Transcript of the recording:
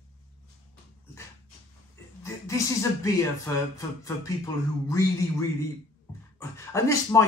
This is a beer for people who really, really, and this might